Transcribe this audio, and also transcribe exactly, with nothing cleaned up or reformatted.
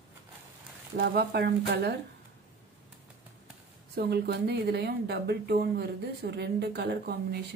லவா பழம் colour. So உங்களுக்கு வந்து இதுலேயும் டபுள் டோன் வருது. ஸோ ரெண்டு கலர் காம்பினேஷன்.